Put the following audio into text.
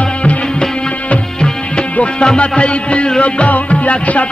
گفتم ای دلربا یک شب.